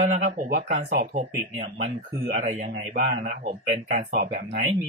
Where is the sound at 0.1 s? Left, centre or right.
Right.